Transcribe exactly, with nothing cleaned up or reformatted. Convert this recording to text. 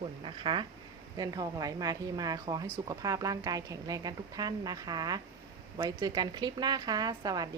คนนะคะ เงินทองไหลมาเทมาขอให้สุขภาพร่างกายแข็งแรงกันทุกท่านนะคะ ไว้เจอกันคลิปหน้าค่ะ สวัสดี